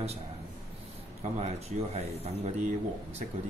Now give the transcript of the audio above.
相。咁啊，主要係等嗰啲黃色嗰啲。